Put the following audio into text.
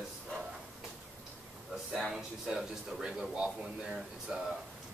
A sandwich instead of just a regular waffle in there. It's